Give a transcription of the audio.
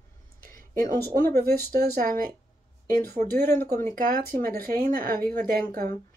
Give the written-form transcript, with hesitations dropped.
In ons onderbewuste zijn we in voortdurende communicatie met degene aan wie we denken.